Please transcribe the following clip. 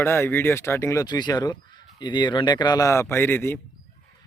కూడా ఈ వీడియో స్టార్టింగ్లో చూశారు. ఇది 2 ఎకరాల పైరు ఇది.